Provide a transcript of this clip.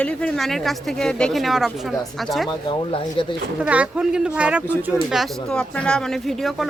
Delivery ম্যানের কাছ থেকে দেখে নেওয়ার অপশন আছে। জামা, গাউন, লেহেঙ্গা থেকে শুরু করে তবে এখন কিন্তু ভাইরা প্রচুর ব্যস্ত, আপনারা মানে ভিডিও কল।